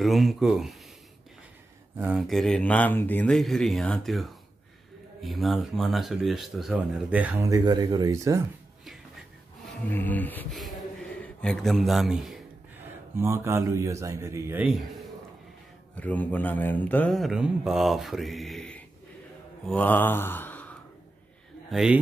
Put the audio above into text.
रुमको के अरे नाम दिँदै फेरि यहाँ त्यो हिमाल मनासलु यस्तो छ भनेर देखाउँदै गरेको रहेछ। एकदम दामी मकालु यो चाहिँ फेरि है। रुमको नाम हेर्नु त, रुम बाफ्रे वाह है।